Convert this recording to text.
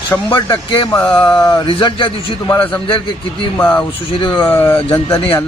100% रिझल्टच्या दिवशी तुम्हाला समजेल की किती सुशील जनतेने यांना.